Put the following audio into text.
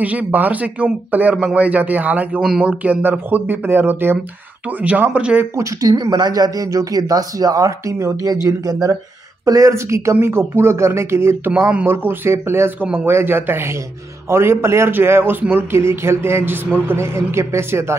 ये बाहर से क्यों प्लेयर मंगवाए जाते हैं, हालांकि उन मुल्क के अंदर ख़ुद भी प्लेयर होते हैं। तो यहाँ पर जो है कुछ टीमें बनाई जाती हैं जो कि 10 या 8 टीमें होती हैं, जिनके अंदर प्लेयर्स की कमी को पूरा करने के लिए तमाम मुल्कों से प्लेयर्स को मंगवाया जाता है और ये प्लेयर जो है उस मुल्क के लिए खेलते हैं जिस मुल्क ने इनके पैसे अदा।